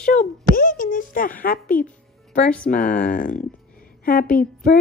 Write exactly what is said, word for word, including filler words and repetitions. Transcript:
So big, and it's the happy first month. Happy first.